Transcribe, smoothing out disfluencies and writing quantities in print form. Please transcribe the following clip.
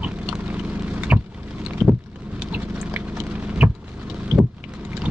(no speech)